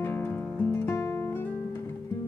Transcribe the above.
(no speech)